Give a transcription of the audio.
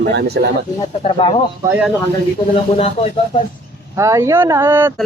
Maraming salamat. Ingat sa trabaho. Bayan, no, hanggang dito na lang muna ako. Ipapas. Ayun, at.